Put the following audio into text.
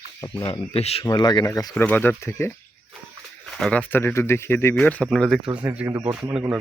আপনার বেশ সময় লাগে না কাঁচকুড়া বাজার থেকে। আর রাস্তাটা একটু দেখিয়ে দিই ভিউয়ার্স, আপনারা দেখতে পাচ্ছেন এটা কিন্তু বর্তমানে কোনো।